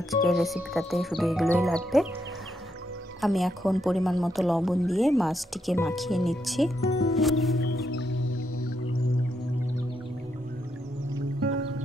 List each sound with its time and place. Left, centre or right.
0.1 s speech: centre
3.2 s speech: centre
7.7 s music: left
11.1 s music: right